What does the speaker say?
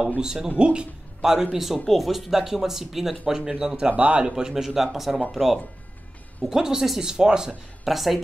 O Luciano Huck parou e pensou, pô, vou estudar aqui uma disciplina que pode me ajudar no trabalho, pode me ajudar a passar uma prova. O quanto você se esforça para sair